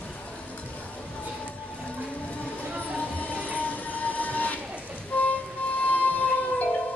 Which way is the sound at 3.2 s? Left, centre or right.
Left.